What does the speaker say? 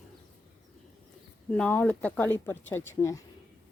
4 தக்காளி பறிச்சாச்சுங்க.